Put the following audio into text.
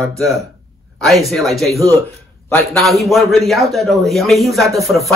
Right there. I ain't saying like J Hood. Like, nah, he wasn't really out there though. I mean, he was out there for the